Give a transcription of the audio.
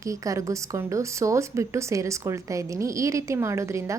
ಕರಗಿಸ್ಕೊಂಡು ಸೋಸ್ಬಿಟ್ಟು ಸೇರಿಸ್ಕೊಳ್ತಾ ಇದ್ದೀನಿ. ಈ ರೀತಿ ಮಾಡೋದ್ರಿಂದ.